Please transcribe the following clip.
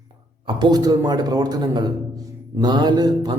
അപ്പോസ്തലന്മാരുടെ പ്രവർത്തനങ്ങൾ 4:12.